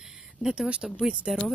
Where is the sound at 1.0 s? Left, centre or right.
Right.